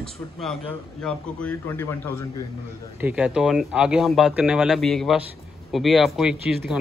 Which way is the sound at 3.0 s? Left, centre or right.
Centre.